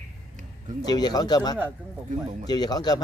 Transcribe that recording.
Chiều về khỏi ăn cơm hả? Chiều về khỏi ăn cơm.